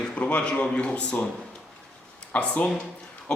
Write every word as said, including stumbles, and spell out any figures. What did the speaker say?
І впроваджував його в сон. А сон.